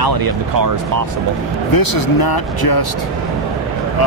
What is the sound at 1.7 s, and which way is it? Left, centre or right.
Speech, left.